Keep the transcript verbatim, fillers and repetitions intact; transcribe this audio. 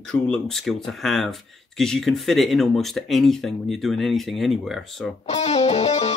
Cool little skill to have, because you can fit it in almost to anything when you're doing anything anywhere. So.